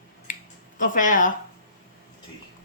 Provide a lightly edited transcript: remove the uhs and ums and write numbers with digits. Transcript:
กาแฟเหรอ Tea.